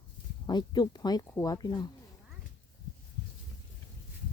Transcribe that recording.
หอยจุบหอยขัวพี่น้อง